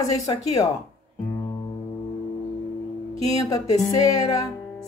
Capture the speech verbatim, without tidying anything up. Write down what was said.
Fazer isso aqui, ó. Quinta, terceira,